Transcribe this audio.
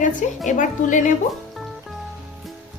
গেছে, এবার তুলে নেব।